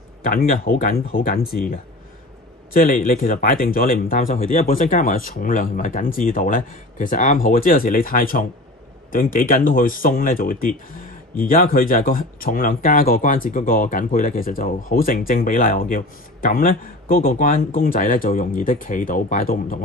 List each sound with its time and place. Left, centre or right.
0.2 s speech: left
2.7 s speech: left